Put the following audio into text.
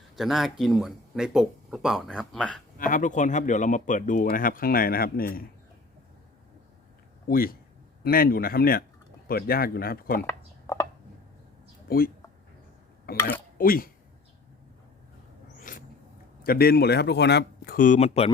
จะน่ากินเหมือนในปกหรือเปล่านะครับมานะครับทุกคนครับเดี๋ยวเรามาเปิดดูนะครับ ข้างในนะครับนี่ อุ้ย แน่นอยู่นะครับเนี่ย เปิดยากอยู่นะครับทุกคน อุ้ย อะไรวะอุ้ย กระเด็นหมดเลยครับทุกคนครับ คือมันเปิด